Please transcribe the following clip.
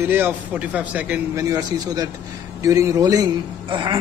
Delay of 45 seconds when you are see, so that during rolling.